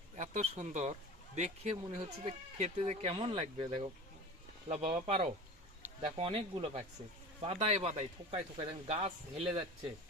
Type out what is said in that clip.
এত সুন্দর দেখে মনে হচ্ছে যে খেতে যে কেমন লাগবে। দেখো বাবা পারো, দেখো অনেকগুলো পাকছে, বাদায় বাদায় থোকায় থোকায়, দেখেন গাছ হেলে যাচ্ছে।